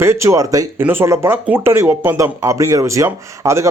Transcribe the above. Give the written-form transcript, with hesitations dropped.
பேச்சுவார்த்தை, இன்னும் சொல்லப்போனால் கூட்டணி ஒப்பந்தம் அப்படிங்கிற விஷயம். அதுக்கு.